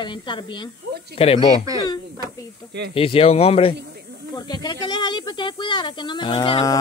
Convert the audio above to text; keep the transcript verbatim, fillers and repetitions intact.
Reventar bien. ¿Crees vos? Papito. ¿Y si es un hombre? ¿Por qué cree que le salí para que se cuidara? Que no me volviera.